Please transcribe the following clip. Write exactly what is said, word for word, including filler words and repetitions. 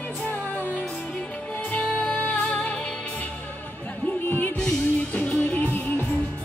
इंतजार करा, तेरे लिए दुनिया छोड़ दी।